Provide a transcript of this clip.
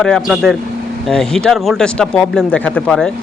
আপনাদের হিটার ভোল্টেজটা প্রবলেম দেখাতে পারে।